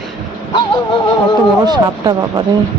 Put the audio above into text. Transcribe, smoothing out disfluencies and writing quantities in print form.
কত বড় সাপটা বাবারে।